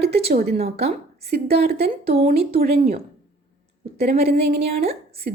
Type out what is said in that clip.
അടുത്ത ചോദ്യം നോക്കാം. സിദ്ധാർത്ഥൻ തോണി തുഴഞ്ഞു. ഉത്തരം വരുന്നത് എങ്ങനെയാണ്?